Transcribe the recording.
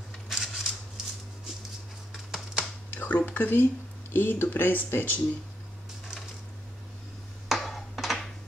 Хрупкави и добре изпечени.